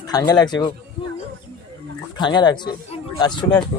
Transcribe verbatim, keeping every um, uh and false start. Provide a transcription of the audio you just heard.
ঠান্ডা লাগছে খুব, খুব ঠান্ডা লাগছে। কাজ চলে আসবো।